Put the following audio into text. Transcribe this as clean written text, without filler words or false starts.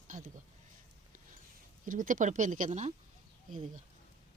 అదిగో ఇరిగితే పడిపోయింది కిందన. ఇదిగో.